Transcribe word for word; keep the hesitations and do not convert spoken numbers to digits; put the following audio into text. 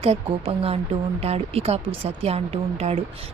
కోపంగా అంటూ ఉంటాడు. ఇక అప్పుడు సత్య అంటూ ఉంటాడు.